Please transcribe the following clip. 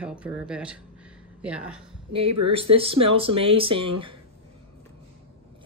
Help her a bit. Yeah. Neighbors, this smells amazing.